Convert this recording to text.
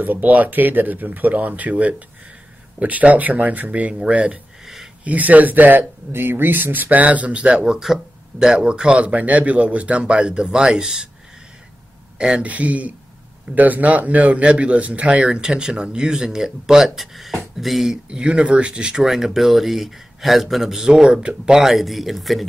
Of a blockade that has been put onto it, which stops her mind from being read. He says that the recent spasms that were caused by Nebula was done by the device, and he does not know Nebula's entire intention on using it, but the universe-destroying ability has been absorbed by the Infinity.